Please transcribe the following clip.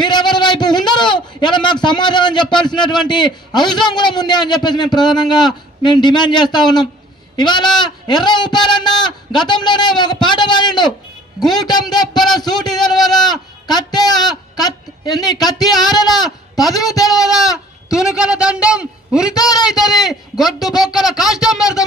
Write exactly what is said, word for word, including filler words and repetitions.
మీరు ఎవరి వైపు ఉన్నారు? ఇలా మాకు సమాధానం చెప్పాల్సినటువంటి అవసరం కూడా ఉంది అని చెప్పేసి మేము ప్రధానంగా మేము డిమాండ్ చేస్తా ఉన్నాం. ఇవాళ ఎర్ర ఉపాలన్న గతంలోనే ఒక పాట పాడిండు, గూటం దెబ్బల సూటి తెలవదా, కత్తె కత్ ఎన్ని కత్తి ఆరల పదును తెలవదా, తునుకల దండం ఉరితాడైతుంది, గొడ్డు బొక్కల కాష్టం పెడతాం.